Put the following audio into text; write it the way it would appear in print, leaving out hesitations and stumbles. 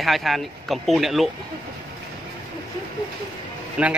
ហៅថាកំពូលអ្នកលក់ហ្នឹង។